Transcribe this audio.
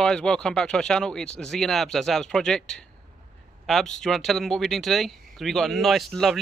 Guys, welcome back to our channel. It's Z and Abs, Azabs Project. Abs, do you want to tell them what we're doing today? Because we got a nice, lovely